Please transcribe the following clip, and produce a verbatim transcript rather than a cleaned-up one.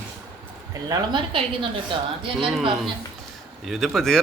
എല്ലാളന്മാരും കഴിക്കുന്നുണ്ട് കേട്ടോ. ആദ്യം എല്ലാവരും പറഞ്ഞു. ഇതിപ്പോ തീർ.